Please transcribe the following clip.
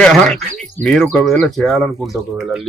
మీరు ఒకవేళ చేయాలనుకుంటే ఒకవేళ.